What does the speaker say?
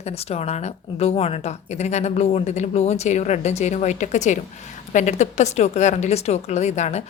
തന്നെ സ്റ്റോണാണ്, ബ്ലൂ ആണ് കേട്ടോ. ഇതിന് കാരണം ബ്ലൂ ഉണ്ട്, ഇതിന് ബ്ലൂവും ചേരും, റെഡും ചേരും, വൈറ്റൊക്കെ ചേരും. അപ്പോൾ എന്റെ അടുത്ത് ഇപ്പോൾ സ്റ്റോക്ക് കറണ്ടിൽ സ്റ്റോക്ക് ഉള്ളത് ഇതാണ്.